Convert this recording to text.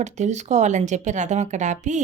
తెలుసుకోవాలని చెప్పి రథం అక్కడ ఆపి.